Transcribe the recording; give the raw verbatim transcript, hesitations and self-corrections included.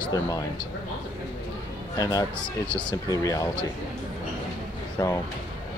Their mind. And that's, it's just simply reality. So.